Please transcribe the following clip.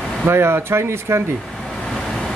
Like Chinese candy.